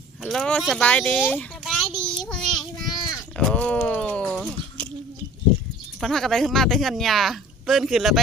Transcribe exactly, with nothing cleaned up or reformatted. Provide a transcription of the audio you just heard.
ฮัลโหลสบายดี สบายดีพ่อแม่พี่น้อง โอ้ พันหากันได้ขึ้นมาแต่เฮือนยาตื่นขึ้นแล้วไป.